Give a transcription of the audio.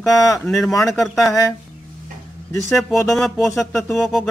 का निर्माण करता है, जिससे पौधों में पोषक तत्वों को।